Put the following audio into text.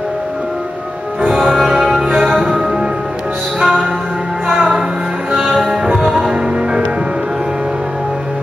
Pull your skull off the wall.